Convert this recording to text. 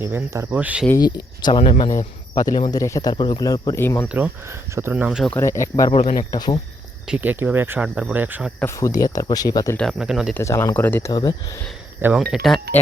নেবেন। তারপর সেই চালানের মানে পাতিলের মধ্যে রেখে তারপর ওগুলোর উপর এই মন্ত্র শত্রুর নাম সহকারে একবার পড়বেন একটা ফু, ঠিক একইভাবে 108 বার পড়ে 108টা ফু দিয়ে তারপর সেই পাতিলটা আপনাকে নদীতে চালান করে দিতে হবে। এবং এটা।